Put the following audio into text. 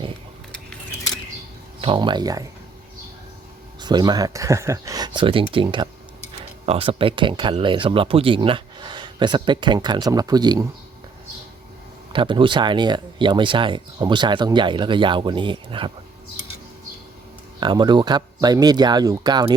ท้องใบใหญ่ สวยมาก สวยจริง ๆ ครับ ออกสเปคแข่งขันเลยสำหรับผู้หญิงนะ เป็นสเปคแข่งขันสำหรับผู้หญิง ถ้าเป็นผู้ชายเนี่ยยังไม่ใช่ของผู้ชายต้องใหญ่แล้วก็ยาวกว่านี้นะครับ เอามาดูครับใบมีดยาวอยู่ 9 นิ้ว